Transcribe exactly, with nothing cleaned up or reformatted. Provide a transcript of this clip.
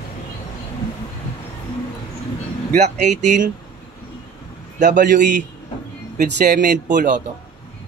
Glock eighteen W E with semi and full auto.